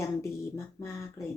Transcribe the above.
ยังดีมากๆเลย